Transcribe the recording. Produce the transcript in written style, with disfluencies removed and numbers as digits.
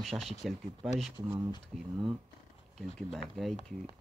Chache kèlke paj pou mwen moutre nou kèlke bagay ke.